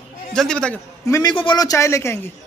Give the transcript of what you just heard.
जल्दी बता के। मिम्मी को बोलो चाय लेके आएंगी।